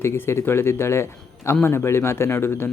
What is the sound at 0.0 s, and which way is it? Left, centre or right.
Speech, left.